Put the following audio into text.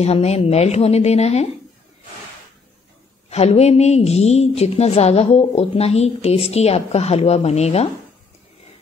हमें मेल्ट होने देना है। हलवे में घी जितना ज़्यादा हो उतना ही टेस्टी आपका हलवा बनेगा।